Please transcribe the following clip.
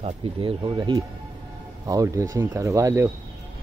काफ़ी देर हो रही है और ड्रेसिंग करवा लो।